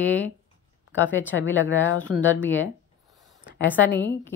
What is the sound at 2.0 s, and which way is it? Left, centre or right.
Speech, centre.